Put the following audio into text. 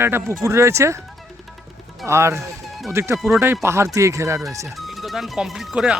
একটা পুকুর রয়েছে, আর ওদিকটা পুরোটাই পাহাড় দিয়ে ঘেরা রয়েছে। পিণ্ডদান কমপ্লিট করে।